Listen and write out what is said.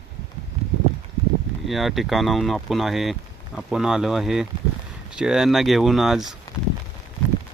या ठिकाणाहून आपण आलो आहे शेळ्यांना घेऊन आज.